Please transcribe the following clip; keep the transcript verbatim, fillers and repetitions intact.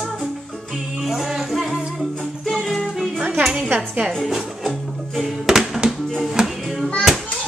Okay, I think that's good.